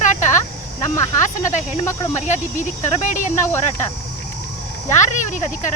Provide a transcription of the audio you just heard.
ಹೋರಾಟ ನಮ್ಮ ಹಾಸನದ ಹೆಣ್ಮಕ್ಳು ಮರ್ಯಾದೆ ಬೀದಿಗೆ ತರಬೇಡಿ ಅನ್ನೋ ಹೋರಾಟ. ಯಾರ್ರೀ ಇವ್ರಿಗೆ ಅಧಿಕಾರ?